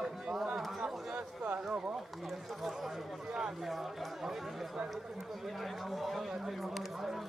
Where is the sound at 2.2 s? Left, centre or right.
Centre.